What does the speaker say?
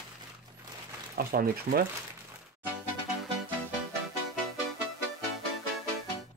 Ας το ανοίξουμε.